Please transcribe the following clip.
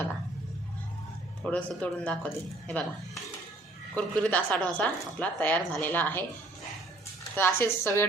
बघा, थोडंसं तोडून दाखवते. हे बघा, कुरकुरीत असा डोसा आपला तयार झालेला आहे. तर असेच सगळे.